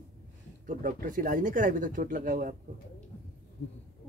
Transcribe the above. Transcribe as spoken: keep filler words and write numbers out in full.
तो डॉक्टर से इलाज नहीं करा अभी तक? चोट लगा हुआ आपको?